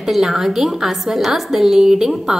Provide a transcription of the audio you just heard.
Lagging as well as the leading power.